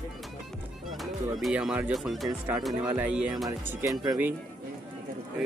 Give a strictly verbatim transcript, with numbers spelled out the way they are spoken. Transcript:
तो अभी हमारा जो फंक्शन स्टार्ट होने वाला है, ये है हमारे चिकन प्रवीण।